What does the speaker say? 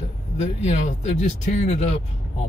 You know, they're just tearing it up on